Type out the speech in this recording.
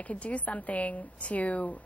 I could do something to